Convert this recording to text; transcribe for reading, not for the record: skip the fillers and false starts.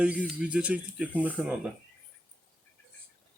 İlgili bir video çektik, yakında kanalda.